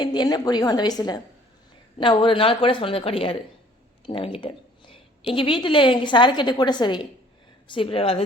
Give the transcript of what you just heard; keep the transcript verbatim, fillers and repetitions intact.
என்ன புரியும் அந்த வயசில்? நான் ஒரு நாள் கூட சொன்னது கிடையாது அவங்ககிட்ட. எங்கள் வீட்டில் எங்கள் சார்கிட்ட கூட சரி சரி அது.